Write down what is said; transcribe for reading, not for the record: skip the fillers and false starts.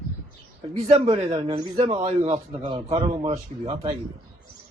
Bizden böyle edelim yani. Biz de mi ayağın altında kalalım? Kahramanmaraş gibi, Hatay gibi.